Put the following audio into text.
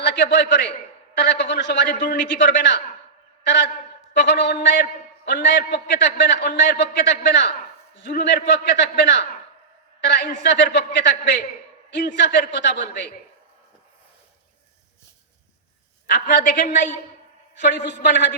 আল্লাহকে ভয় করে, তারা কখনো সমাজে দুর্নীতি করবে না, তারা কখনো অন্যায়ের পক্ষে থাকবে না, অন্যায়ের পক্ষে থাকবে না, জুলুমের পক্ষে থাকবে না, তারা ইনসাফের পক্ষে থাকবে, ইনসাফের কথা বলবে। আপনারা দেখেন নাই শরীফ উসমান হাদি?